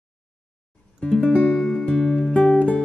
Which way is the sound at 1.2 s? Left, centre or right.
Left.